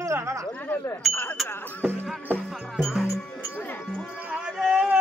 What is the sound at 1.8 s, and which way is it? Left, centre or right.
Music, right.